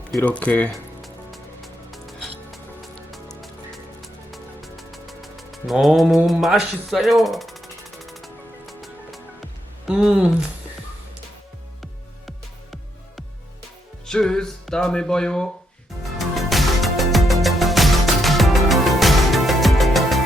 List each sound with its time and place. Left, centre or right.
0.2 s speech: centre
1.0 s music: centre
9.8 s speech: centre
14.1 s music: centre